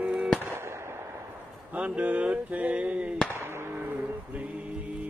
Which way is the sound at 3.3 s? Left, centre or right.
Right.